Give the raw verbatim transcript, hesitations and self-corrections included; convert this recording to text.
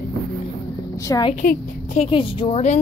Should I take his Jordan?